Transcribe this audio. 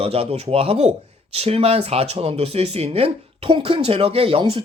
여자도 좋아하고 74,000원도 쓸 수 있는 통큰 재력의 영수.